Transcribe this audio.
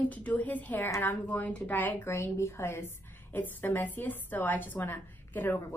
To do his hair, and I'm going to dye it green because it's the messiest, so I just want to get it over with.